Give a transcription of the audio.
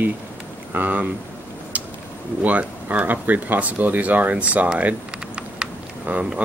What our upgrade possibilities are inside.